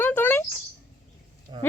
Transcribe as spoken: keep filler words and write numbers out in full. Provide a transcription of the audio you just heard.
તોણે.